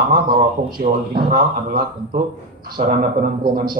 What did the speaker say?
Bahwa fungsi holding ground adalah tentu sarana penampungan.